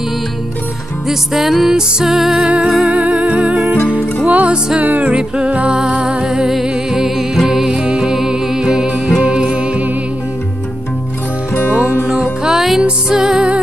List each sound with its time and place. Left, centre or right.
1.0 s music: centre
2.4 s music: centre
11.7 s music: right
12.1 s music: centre